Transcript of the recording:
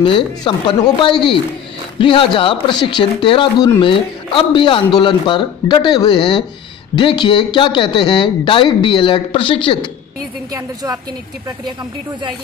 में संपन्न हो पाएगी। लिहाजा प्रशिक्षित देहरादून में अब भी आंदोलन पर डटे हुए हैं। देखिए क्या कहते हैं डाइट डीएलएड प्रशिक्षित। 20 दिन के अंदर जो आपकी नियुक्ति प्रक्रिया कंप्लीट हो जाएगी।